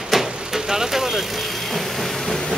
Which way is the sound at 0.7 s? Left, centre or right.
Centre.